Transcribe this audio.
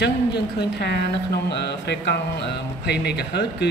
ចឹងយើងឃើញថានៅក្នុង frequency 20 MHz គឺ